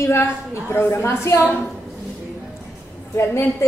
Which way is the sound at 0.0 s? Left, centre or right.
Left.